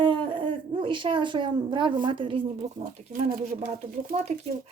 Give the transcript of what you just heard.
Ну і ще, що я вам раджу, мати різні блокнотики. У мене дуже багато блокнотиків.